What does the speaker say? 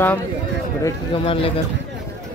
Break की कमान लेकर।